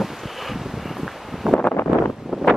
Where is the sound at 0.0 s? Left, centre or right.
Centre.